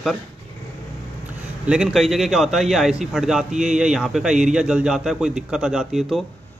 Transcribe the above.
लेकिन कई जगह क्या होता है, ये आईसी फट जाती है या यहाँ पे का एरिया जल जाता है, कोई दिक्कत आ जाती है तो।